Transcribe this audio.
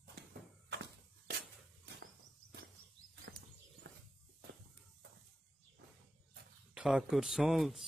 Thakur Sonal.